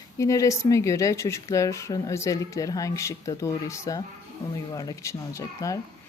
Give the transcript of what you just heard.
Yine resme göre çocukların özellikleri hangi şıkta doğruysa onu yuvarlak için alacaklar.